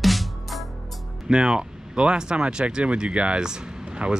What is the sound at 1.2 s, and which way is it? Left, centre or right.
Speech, right.